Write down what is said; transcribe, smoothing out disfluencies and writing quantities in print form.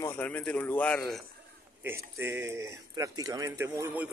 Realmente era un lugar prácticamente muy, muy